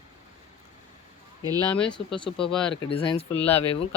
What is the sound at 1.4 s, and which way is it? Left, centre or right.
Speech, centre.